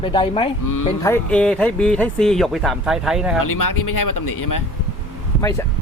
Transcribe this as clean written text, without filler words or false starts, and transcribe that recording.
ใดๆไหม เป็น Type A Type B Type C ยกไป3 Type นะครับ Remark นี่ไม่ใช่ว่าตำหนิใช่ไหม ไม่ใช่